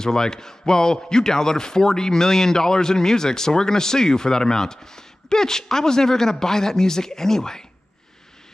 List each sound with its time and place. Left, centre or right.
0.0 s speech: left